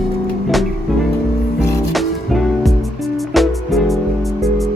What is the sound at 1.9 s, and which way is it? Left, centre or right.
Music, centre.